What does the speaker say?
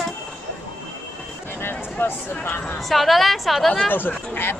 这个18嘛。小的嘞，小的呢？